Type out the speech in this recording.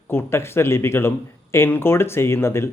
കൂട്ടക്ഷര ലിപികളും encode ചെയ്യുന്നതിൽ.